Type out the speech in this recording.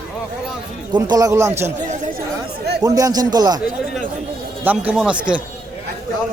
কোন কলাগুলো আনছেন? কোনটি আনছেন কলা? দাম কেমন আজকে?